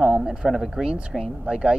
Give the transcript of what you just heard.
Home in front of a green screen like I